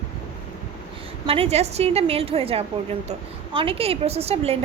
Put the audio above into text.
মানে জাস্ট চিনিটা মেল্ট হয়ে যাওয়া পর্যন্ত। অনেকে এই প্রসেসটা ব্লেন্ডার।